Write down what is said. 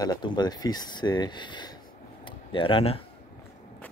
La tumba de Fils de Arana.